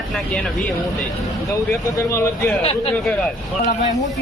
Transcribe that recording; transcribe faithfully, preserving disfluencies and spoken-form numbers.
નાખી એને વી હું દઈશ. ચૌદ એકોતેર માં લખજે રુદ્ર.